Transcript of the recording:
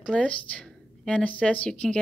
List, and it says you can get